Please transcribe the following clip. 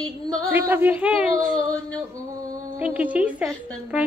Lift up your hands. Thank you, Jesus. Praise.